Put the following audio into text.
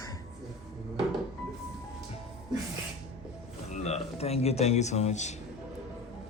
Thank you, thank you so much.